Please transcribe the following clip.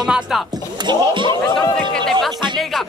Mata. Entonces, ¿qué te pasa, nega?